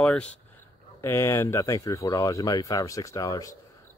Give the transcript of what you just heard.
And I think $3 or $4. It might be $5 or $6.